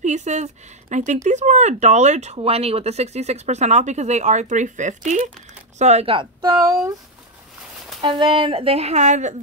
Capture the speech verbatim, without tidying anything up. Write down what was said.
Pieces. And I think these were a dollar twenty with the sixty-six percent off because they are three fifty. So I got those. And then they had